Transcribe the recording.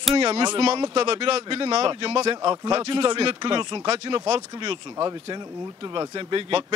Ya Müslümanlıkta da biraz bilin abicim bak. Sen aklında kaçını sünnet kılıyorsun, kaçını farz kılıyorsun. Abi seni unuttun bak sen belki. Bak.